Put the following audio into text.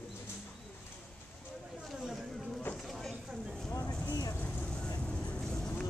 From the.